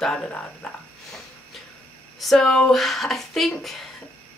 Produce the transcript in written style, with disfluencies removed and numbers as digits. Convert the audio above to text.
Da da da da da. So I think